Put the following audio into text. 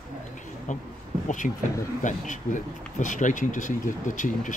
I'm watching from the bench, was it frustrating to see the team just